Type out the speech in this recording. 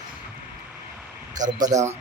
Karbala.